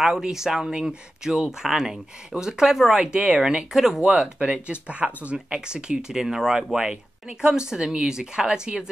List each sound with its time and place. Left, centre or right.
0.0 s speech: centre
4.1 s speech: centre
4.5 s speech: right